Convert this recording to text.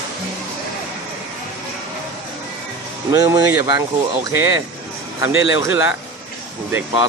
มืออย่าบังครูโอเค ทำได้เร็วขึ้นละ เด็กป.